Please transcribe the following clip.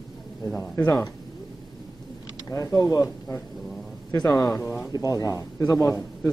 非常。先生，来，照顾。先生啊，你帮我啥？先生帮。